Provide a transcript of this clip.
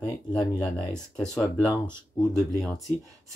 Pain, la milanaise, qu'elle soit blanche ou de blé entier.